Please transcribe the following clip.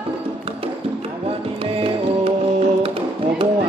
Àwa nílé o, Ògún.